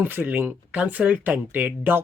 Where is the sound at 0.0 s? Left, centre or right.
Right.